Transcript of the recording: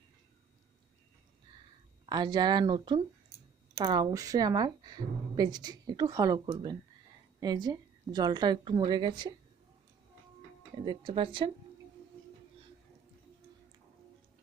আর যারা নতুন তারা অবশ্যই আমার পেজটি একটু ফলো করবেন। এই যে জলটা একটু মরে গেছে, দেখতে পাচ্ছেন।